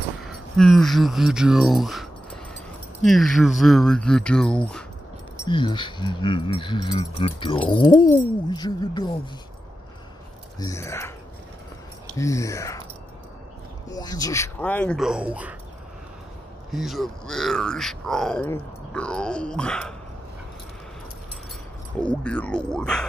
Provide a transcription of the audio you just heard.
He's a good dog. He's a very good dog. Yes, he is. He's a good dog. Oh, he's a good doggy. Yeah. Yeah. Oh, he's a strong dog. He's a very strong dog. Oh, dear Lord.